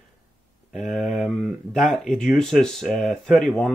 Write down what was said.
That it uses 31